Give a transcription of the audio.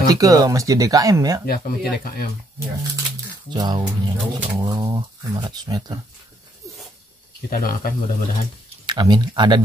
Berarti ke Masjid DKM ya? Ya, ke Masjid DKM. Ya. Jauhnya, Masya Allah, 500 meter. Kita doakan mudah-mudahan. Amin. Ada.